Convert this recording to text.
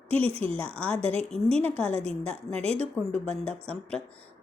ತಿಳಿಸಿಲ್ಲ. ಆದರೆ ಹಿಂದಿನ ಕಾಲದಿಂದ ನಡೆದುಕೊಂಡು ಬಂದ.